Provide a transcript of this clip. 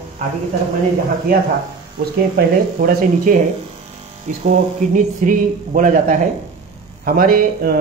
आगे की तरफ मैंने जहाँ किया था उसके पहले थोड़ा से नीचे है, इसको किडनी 3 बोला जाता है। हमारे।